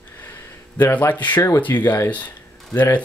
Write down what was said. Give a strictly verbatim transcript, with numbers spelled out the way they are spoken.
that I'd like to share with you guys that I